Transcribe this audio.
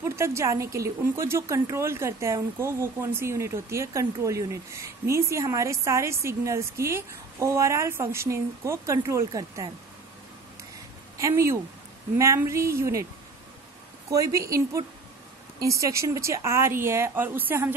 तक जाने के लिए उनको जो कंट्रोल करता है उनको, वो कौन सी यूनिट होती है? Control unit. Means ये हमारे सारे सिग्नल्स की ओवरऑल फंक्शनिंग को कंट्रोल करता है। MU memory unit, कोई भी इनपुट इंस्ट्रक्शन बच्चे आ रही है और उससे हम